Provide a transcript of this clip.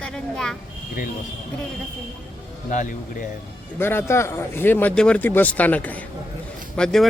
करून द्या. ग्रिल बसवून. ग्रिल बसून द्या. नाली उघडी आहे. बरं, आता हे मध्यवर्ती बस स्थानक आहे. मध्यवर्ती.